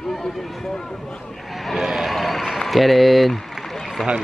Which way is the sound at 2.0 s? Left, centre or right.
Centre.